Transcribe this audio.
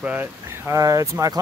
But it's my